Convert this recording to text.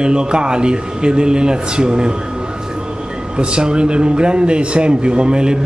Locali e delle nazioni. Possiamo prendere un grande esempio come le